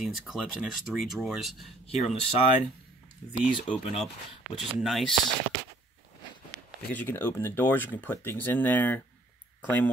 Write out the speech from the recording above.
Clips, and there's three drawers here on the side. These open up, which is nice because you can open the doors, you can put things in there. Claymore.